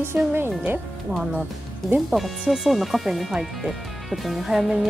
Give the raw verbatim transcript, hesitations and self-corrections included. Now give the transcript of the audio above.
習メインで、まあ、あの電波が強そうなカフェに入って、ちょっとね早めに。